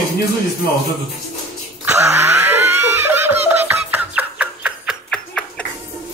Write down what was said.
Внизу не снимал, вот этот.